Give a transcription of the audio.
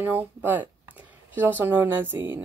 But she's also known as the